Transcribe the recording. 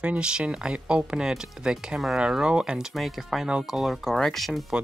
Finishing, I opened the camera raw and make a final color correction for